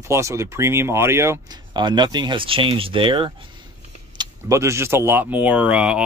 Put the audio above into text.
Plus or the premium audio. Nothing has changed there, but there's just a lot more.